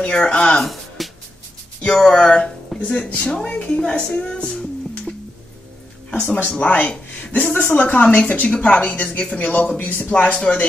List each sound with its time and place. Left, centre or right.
0.0 s speech: left
0.7 s music: centre
2.0 s speech: centre
6.0 s speech: left
9.8 s speech: left
10.0 s speech: left